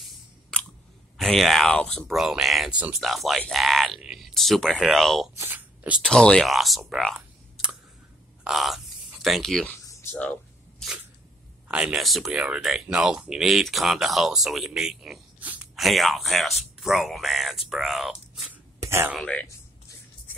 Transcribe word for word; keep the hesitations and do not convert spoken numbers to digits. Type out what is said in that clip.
Hanging out, some bromance, some stuff like that, and superhero. It's totally awesome, bro. Uh, thank you. So, I met superhero today. No, you need to come to Hope so we can meet and hang out and have some bromance, bro. Pound it.